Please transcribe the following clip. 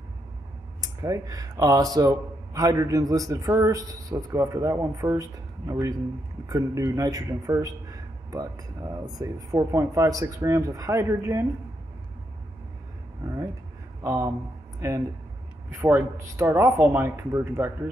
Okay, so hydrogen's listed first, so let's go after that one first. No reason we couldn't do nitrogen first, but let's say it's 4.56 grams of hydrogen. All right, and before I start off all my conversion vectors,